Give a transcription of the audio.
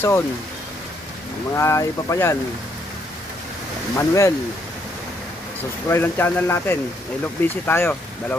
Son, mga iba pa yan. Manuel. Subscribe ng channel natin. May look busy tayo. Dalawa.